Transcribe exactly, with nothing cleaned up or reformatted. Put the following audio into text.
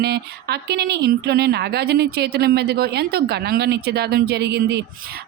అక్కినేని ఇంట్లోనే నాగార్జున చేతుల మీదుగా ఎంతో ఘనంగా నిశ్చితార్థం జరిగింది.